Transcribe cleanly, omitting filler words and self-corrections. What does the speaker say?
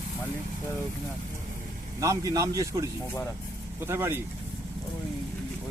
মালিক sir ওখানে আছে। নাম কি? নাম জিজ্ঞেস করেছি। মোবারক। কোথায় বাড়ি? ওই।